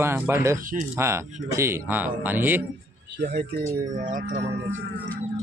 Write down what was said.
भांड? हां, ही, हां, आणि ही? हे आहे ते 11 महिन्याचे.